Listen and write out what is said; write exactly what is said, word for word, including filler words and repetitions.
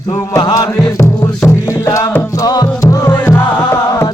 তোমারে পুষিলাম কত।